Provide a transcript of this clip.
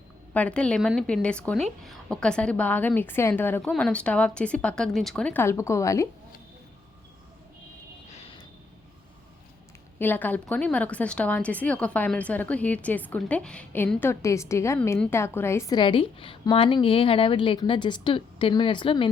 పడితే లెమన్ని పిండేసుకొని ఒక్కసారి బాగా మిక్స్ అయ్యేంత వరకు మనం స్టవ్ ఆఫ్ చేసి పక్కకు దించుకొని కలుపుకోవాలి. ఇలా కలుపుకొని మరొకసారి స్టవ్ ఆన్ చేసి ఒక 5 మినిట్స్ వరకు హీట్ చేసుకుంటే ఎంతో టేస్టీగా మెంతాకు rice ready. Morning ఏ హడావిడి లేకుండా జస్ట్ 10 మినిట్స్లో.